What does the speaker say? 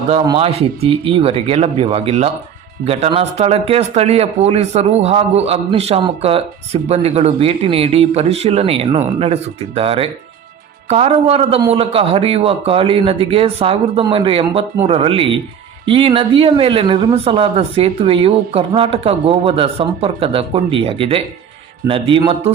ಮಾಹಿತಿ ಈವರೆಗೆ ಲಭ್ಯವಾಗಿಲ್ಲ. ಘಟನಾ ಸ್ಥಳಕ್ಕೆ ಸ್ಥಳೀಯ ಪೊಲೀಸರು ಹಾಗೂ ಅಗ್ನಿಶಾಮಕ ಸಿಬ್ಬಂದಿಗಳು ಭೇಟಿ ನೀಡಿ ಪರಿಶೀಲನೆಯನ್ನು ನಡೆಸುತ್ತಿದ್ದಾರೆ. ಕಾರವಾರದ ಮೂಲಕ ಹರಿಯುವ ಕಾಳಿ ನದಿಗೆ 1983ರಲ್ಲಿ ಈ ನದಿಯ ಮೇಲೆ ನಿರ್ಮಿಸಲಾದ ಸೇತುವೆಯು ಕರ್ನಾಟಕ ಗೋವಾದ ಸಂಪರ್ಕದ ಕೊಂಡಿಯಾಗಿದೆ. ನದಿ ಮತ್ತು